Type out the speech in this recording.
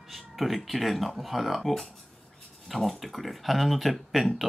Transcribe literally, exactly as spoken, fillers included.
しっとり綺麗なお肌を保ってくれる。鼻のてっぺんと。